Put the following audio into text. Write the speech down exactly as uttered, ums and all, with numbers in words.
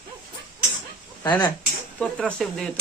नाही ना. तोत्रा शब्द येतो.